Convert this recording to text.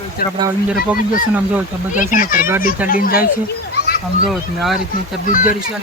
અત્યારે આપણે અંદર પહોંચી જશે ને. આમ જોવો તો બધા છે ને અત્યારે ગાડી ચાલીને જાય છે. આમ જોવો તમે, આ રીતની અત્યારે દૂધ ડેરી છે.